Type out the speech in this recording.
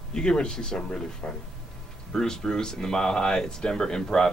You get ready to see something really funny. Bruce Bruce in the Mile High. It's Denver Improv.